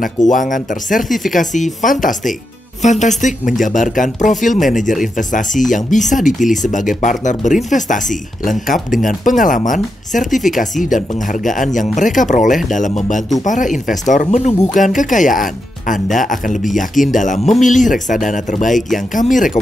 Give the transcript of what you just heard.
Keuangan tersertifikasi Fantastic. Fantastic menjabarkan profil manajer investasi yang bisa dipilih sebagai partner berinvestasi, lengkap dengan pengalaman, sertifikasi, dan penghargaan yang mereka peroleh dalam membantu para investor menumbuhkan kekayaan. Anda akan lebih yakin dalam memilih reksadana terbaik yang kami rekomendasikan.